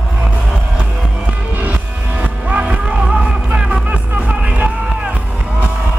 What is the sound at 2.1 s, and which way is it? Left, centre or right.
Music, right.